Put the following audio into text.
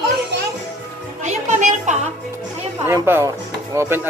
Ayun pa, meron pa. Ayun pa. Ayun pa, oh. Open.